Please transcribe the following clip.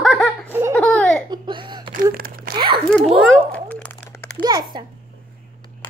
You're blue? Yes.